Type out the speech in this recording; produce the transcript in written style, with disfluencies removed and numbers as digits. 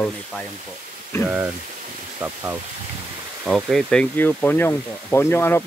May payong po. Yan, stop house. Okay, thank you, Ponyong. Ponyong, ano?